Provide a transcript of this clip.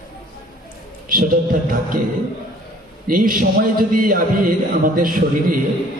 সেটা থাকে। এই সময় যদি আবির আমাদের শরীরে